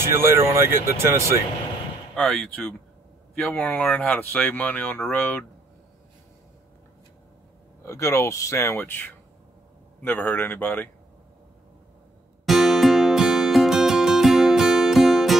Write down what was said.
You later when I get to Tennessee. All right, YouTube. If you ever want to learn how to save money on the road, a good old sandwich never hurt anybody.